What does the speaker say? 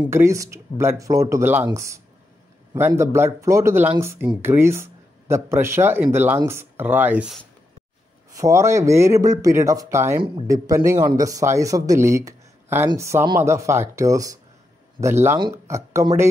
Increased blood flow to the lungs. When the blood flow to the lungs increase, the pressure in the lungs rise. For a variable period of time, depending on the size of the leak and some other factors, the lung accommodates.